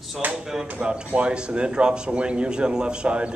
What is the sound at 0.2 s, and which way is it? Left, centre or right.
Speech, right.